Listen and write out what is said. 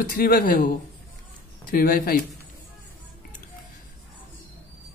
3/5 হ'ব, 3/5।